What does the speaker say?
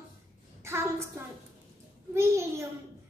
Tungsten, rhenium.